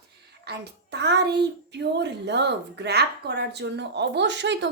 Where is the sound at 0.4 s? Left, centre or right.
Right.